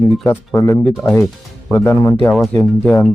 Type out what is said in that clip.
विकास प्रलंबित आहे. प्रधानमंत्री आवास योजनेअंतर्गत.